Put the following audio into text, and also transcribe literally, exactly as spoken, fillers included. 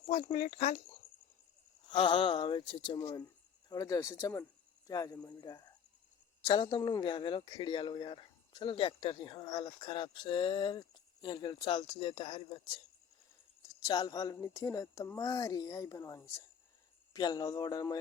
પાંચ મિનિટ ખાલી. હા હા, આવે છે ચમન. હવે જશે ચમન, ક્યાં ચમન બેટા? ચાલો, તમને વહેલો ખેડી આલો યાર. ચલો, ટ્રેક્ટરની હા હાલત ખરાબ છે, વેલ વેલ ચાલતું જાય તો સારી વાત છે. ચાલ ફાલ નહીં થયું ને તમારી આઈ બનવાની છે. પહેલો ઓર્ડર.